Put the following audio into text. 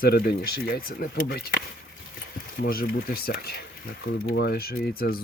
Всередині ще яйця не побиті. Може бути всяке. Коли буває, що яйця.